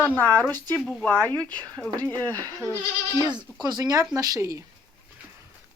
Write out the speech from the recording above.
Нарості бувають в козенят на шиї.